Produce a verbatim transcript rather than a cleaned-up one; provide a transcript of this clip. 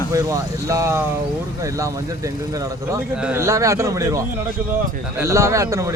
போயிடுவான். எல்லா ஊருக்கும் எல்லா மஞ்சள் எங்கெங்க நடக்குதோ எல்லாமே அட்டனை பண்ணிடுவான். எல்லாமே அட்டனை பண்ணி.